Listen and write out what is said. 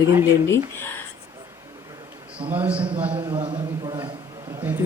జరిగిందండి. సమావేశానికి హాజరైన వారందరికీ కూడా ప్రత్యేకంగా.